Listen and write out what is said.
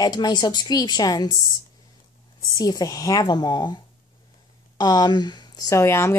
At my subscriptions. Let's see if they have them all. So yeah, I'm